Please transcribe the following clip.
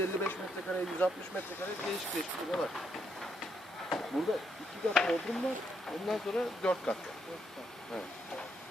155 metrekare, 160 metrekare değişik değişik binalar. Burada iki kat bodrum var. Ondan sonra dört kat var. Evet.